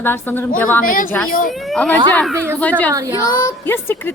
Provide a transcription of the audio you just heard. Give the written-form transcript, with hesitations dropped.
Kadar sanırım devam edeceğiz. Alacağız, Aa, beyazı da bulacağız. var ya. Ya Secret.